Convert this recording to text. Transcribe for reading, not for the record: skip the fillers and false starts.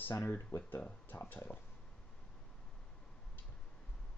Centered with the top title.